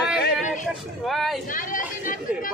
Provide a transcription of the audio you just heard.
ભાઈ.